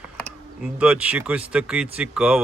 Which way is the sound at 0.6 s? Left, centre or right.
Centre.